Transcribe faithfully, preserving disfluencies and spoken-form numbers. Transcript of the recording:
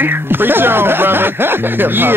Preach on, brother. Yeah.